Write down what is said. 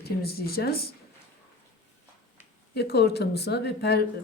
Temizleyeceğiz. Yaka ortamıza ve